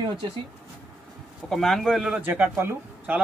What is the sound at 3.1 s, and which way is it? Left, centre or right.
Speech, right.